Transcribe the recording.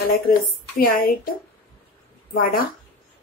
നല്ല ക്രിസ്പി ആയിട്ട് വട.